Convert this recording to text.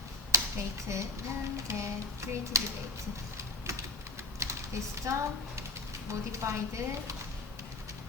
Date는 get created date, this 점 modified.